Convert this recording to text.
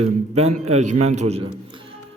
Ben Ercüment Hoca.